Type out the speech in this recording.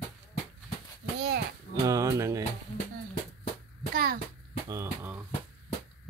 នេះ ហ្នឹងហើយ។ ក។ អ។